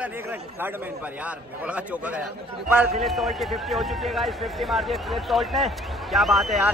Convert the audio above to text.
एक run third man पर यार, मेरे को लगा चौका गया। पर फिलिप सॉल्ट की 50 हो चुकी है गाइस, 50 मार दिए फिलिप सॉल्ट ने, क्या बात है यार।